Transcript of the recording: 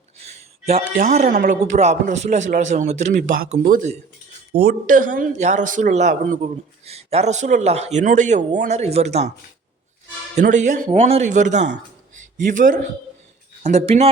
யாரை நம்மளை கூப்பிட்றா அப்படின்னு ரசூலுல்லாஹி ஸல்லல்லாஹு அலைஹி வஸல்லம் அவங்க திரும்பி பார்க்கும்போது ஒட்டகம் யார் ரசூலுல்லாஹ் அப்படின்னு கூப்பிடும். யார் ரசூலுல்லாஹ், என்னுடைய ஓனர் இவர் தான், என்னுடைய ஓனர் இவர் தான், இவர் அந்த பின்னாடி.